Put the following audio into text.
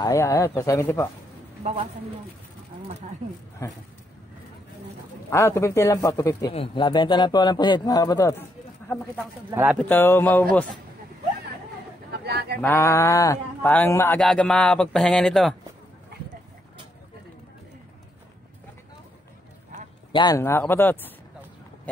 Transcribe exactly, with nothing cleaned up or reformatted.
Ay, ay, two seventy po. Bawasan mo. Ang mahal. Ah, two fifty lang po, two fifty. Labenta na po lang pusit, mga kabatot. Baka makita ko sa vlog. Malapit to maubos. Ma, parang maaga-aga makakapagpahinga nito. Yan, mga kabatot.